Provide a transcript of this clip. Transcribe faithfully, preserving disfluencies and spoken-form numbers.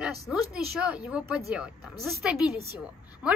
Раз, нужно еще его поделать, там, застабилить его.